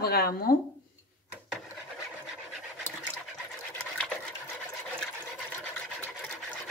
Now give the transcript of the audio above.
Αυγά μου.